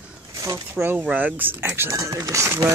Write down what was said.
Little throw rugs. Actually, I think they're just rugs.